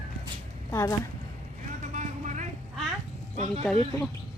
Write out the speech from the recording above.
Tara. Tabi-tabi po.